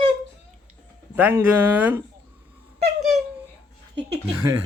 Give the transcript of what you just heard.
당근. 당근.